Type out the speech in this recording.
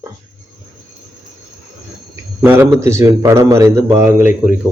நரம்பு திசுவின் படம் வரைந்து பாகங்களை குறிக்கவும்.